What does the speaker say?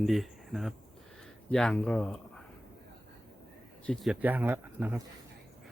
ดีนะครับ ย่างก็ ขี้เกียจย่างแล้วนะครับ